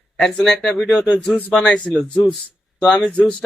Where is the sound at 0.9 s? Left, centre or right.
Centre.